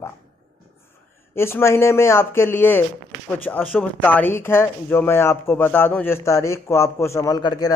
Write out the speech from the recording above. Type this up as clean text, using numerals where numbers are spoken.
इस महीने में आपके लिए कुछ अशुभ तारीख है जो मैं आपको बता दूं, जिस तारीख को आपको संभल करके।